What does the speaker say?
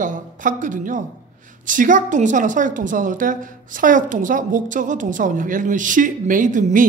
봤거든요. 지각동사나 사역동사 나올 때 사역동사, 목적어, 동사 원형. 예를 들면 she made me.